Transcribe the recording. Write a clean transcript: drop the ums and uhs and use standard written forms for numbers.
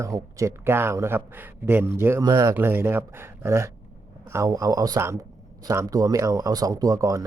6 7 9 นะครับ เด่นเยอะมากเลยนะครับนะ เอา 3 ตัวไม่เอาเอา 2 ตัวก่อน